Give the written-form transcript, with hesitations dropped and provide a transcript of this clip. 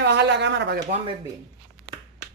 Bajar la cámara para que puedan ver bien.